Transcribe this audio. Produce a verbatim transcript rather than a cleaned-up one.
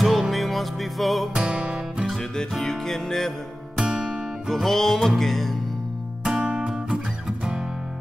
Told me once before, he said that you can never go home again.